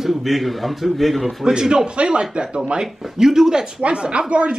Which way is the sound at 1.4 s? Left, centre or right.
Centre.